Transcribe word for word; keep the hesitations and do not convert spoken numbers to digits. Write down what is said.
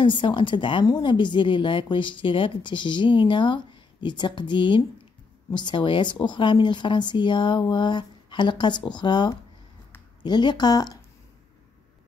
تنسوا أن تدعمونا بزر لايك والاشتراك لتشجيعنا لتقديم مستويات أخرى من الفرنسية وحلقات أخرى. إلى اللقاء.